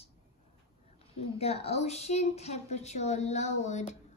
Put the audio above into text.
The ocean temperature lowered.